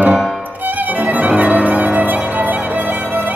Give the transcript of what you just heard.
(no speech)